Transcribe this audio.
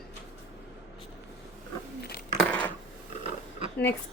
Next.